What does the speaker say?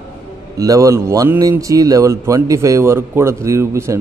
Level 1 నుంచి level 25 వరకు కూడా 3 రూపీస్.